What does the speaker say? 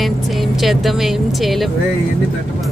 ఏం చేద్దాం, ఏం చేయలేం.